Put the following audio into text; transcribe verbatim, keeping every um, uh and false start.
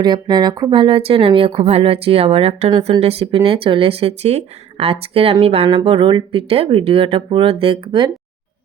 আপনারা খুব ভালো আছেন, আমিও খুব ভালো আছি। আবার একটা নতুন রেসিপি নিয়ে চলে এসেছি। আজকের আমি বানাবো রোল পিঠে। ভিডিওটা পুরো দেখবেন।